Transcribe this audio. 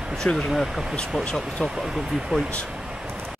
I'm sure there's another couple of spots up the top that have got viewpoints.